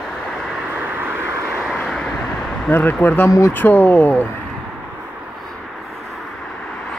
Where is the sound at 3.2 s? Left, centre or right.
Left.